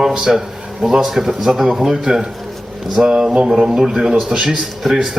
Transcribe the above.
Будь ласка, зателефонуйте за номером 096 300.